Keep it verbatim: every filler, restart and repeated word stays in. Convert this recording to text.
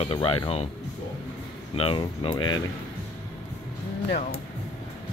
For the ride home. No, no adding? No.